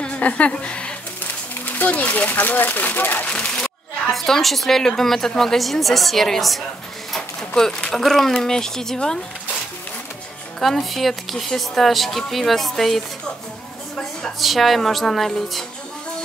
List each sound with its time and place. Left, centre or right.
0.0 s a woman's voice: left
1.8 s speech: left
3.3 s a sound: left
4.1 s a woman's voice: centre
10.6 s a woman's voice: centre
14.4 s a woman's voice: centre